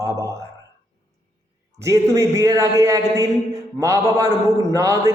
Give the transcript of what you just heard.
আবার। যে তুমি বিয়ের আগে একদিন মা বাবার মুখ না।